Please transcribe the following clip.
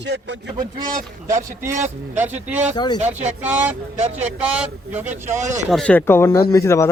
25, 25, 430, 430, 451, 451, Yogesh Shewale. 451 मेथीचा बाजार.